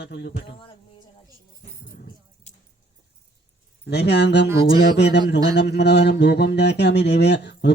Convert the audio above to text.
దశాంగం గోకులోపేతం సుగంధం మనోహరం ధూపం దాస్యామి దేవే.